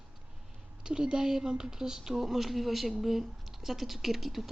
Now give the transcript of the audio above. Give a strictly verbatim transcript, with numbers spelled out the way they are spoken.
Który daje Wam po prostu możliwość jakby za te cukierki tutaj.